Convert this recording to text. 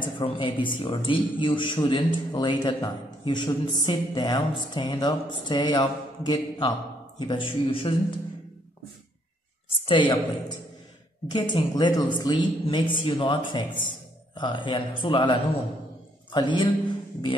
From A, B, C or D. You shouldn't late at night. You shouldn't sit down, stand up, stay up, get up. يبقى you shouldn't stay up late. Getting little sleep makes you not fix. يعني الحصول على نوم قليل.